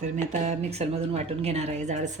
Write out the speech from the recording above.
तर मी आता मिक्सरमधून वाटून घेणार आहे जाडसर.